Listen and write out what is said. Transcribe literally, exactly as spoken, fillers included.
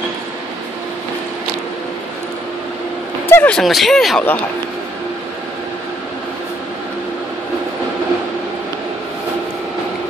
即係佢成個車頭都係。